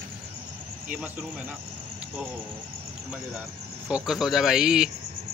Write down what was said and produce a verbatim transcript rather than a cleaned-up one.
ये मशरूम है ना, ओहो मज़ेदार। फोकस हो जा भाई।